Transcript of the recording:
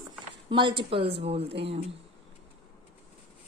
Multiples बोलते हैं।